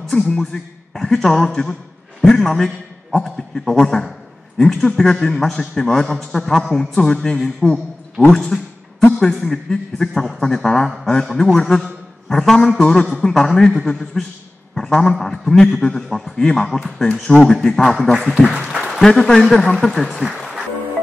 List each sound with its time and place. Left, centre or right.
0.0 s a man's voice: centre
8.2 s speech: left
9.0 s a man's voice: centre
18.3 s speech: centre
18.9 s a man's voice: centre
20.3 s music: centre